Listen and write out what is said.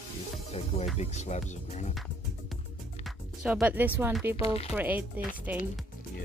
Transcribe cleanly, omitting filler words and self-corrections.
Used to take away big slabs of granite. So, but this one, people create this thing.